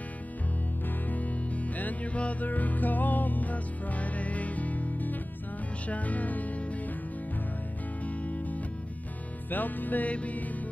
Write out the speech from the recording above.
And your mother called last Friday, sunshine made her cry. You felt the baby.